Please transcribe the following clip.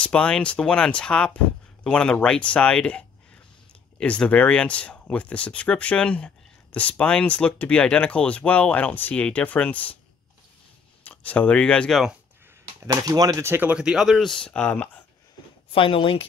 Spines, the one on top, the one on the right side is the variant with the subscription. The spines look to be identical as well. I don't see a difference. So there you guys go. And then if you wanted to take a look at the others, find the link.